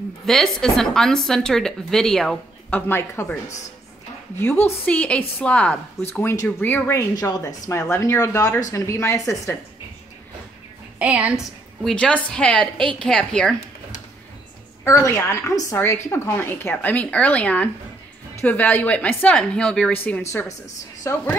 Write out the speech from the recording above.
This is an uncentered video of my cupboards. You will see a slob who's going to rearrange all this. My 11-year-old daughter is going to be my assistant. And we just had 8CAP here early on. I'm sorry, I keep on calling it 8CAP. I mean early on to evaluate my son. He'll be receiving services. So we're